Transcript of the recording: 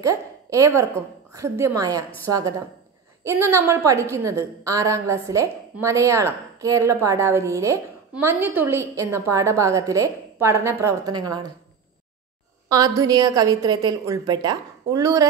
ഏവർക്കും ഹൃദ്യമായ സ്വാഗതം. ഇന്ന് നമ്മൾ പഠിക്കുന്നത് ആറാം ക്ലാസ്സിലെ മലയാളം കേരള പാഠാവലിയിലെ മഞ്ഞുതുള്ളി എന്ന പാഠഭാഗത്തിലെ പഠന പ്രവർത്തനങ്ങളാണ്. ആധുനിക കവിത്രയത്തിൽ ഉൾപ്പെട്ട ഉള്ളൂർ.